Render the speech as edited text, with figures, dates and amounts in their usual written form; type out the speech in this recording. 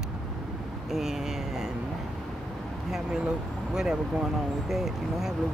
And have me a little whatever going on with that, you know, have a little.